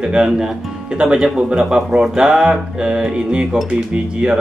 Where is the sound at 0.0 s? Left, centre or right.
Centre.